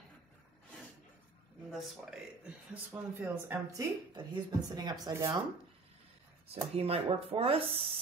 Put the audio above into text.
And this way. This one feels empty, but he's been sitting upside down, so he might work for us.